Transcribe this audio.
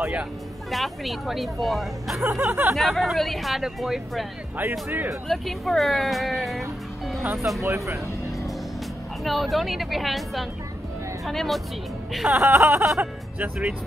Oh yeah. Daphne, 24. Never really had a boyfriend. Are you serious? Looking for handsome boyfriend. No, don't need to be handsome. Kanemochi. Just rich.